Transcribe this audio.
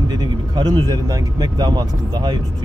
Dediğim gibi karın üzerinden gitmek daha mantıklı, daha iyi tutuyor.